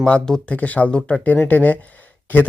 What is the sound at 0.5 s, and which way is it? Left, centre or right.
Speech, left.